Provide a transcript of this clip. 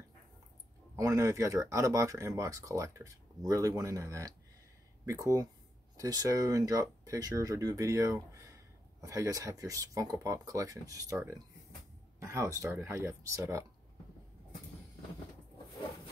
I want to know if you guys are out of box or in box collectors. Really want to know that. It'd be cool to show and drop pictures or do a video of how you guys have your Funko Pop collection started. How it started, how you have it set up.